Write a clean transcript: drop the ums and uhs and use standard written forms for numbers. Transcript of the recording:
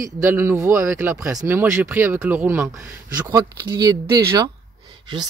Dans le nouveau avec la presse. Mais moi j'ai pris avec le roulement. Je crois qu'il y est déjà. Je